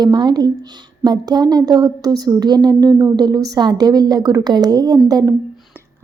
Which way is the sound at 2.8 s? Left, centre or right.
Right.